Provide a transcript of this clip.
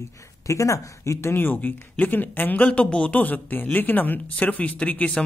ठीक है ना, इतनी होगी। लेकिन एंगल तो बहुत हो सकते हैं, लेकिन हम सिर्फ इस तरीके से।